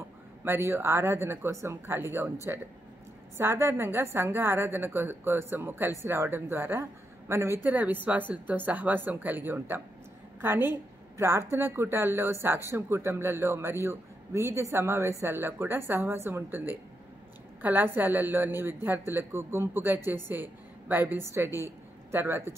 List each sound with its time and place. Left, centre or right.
0.4 s speech: right
3.3 s a woman's voice: right
7.6 s a woman's voice: right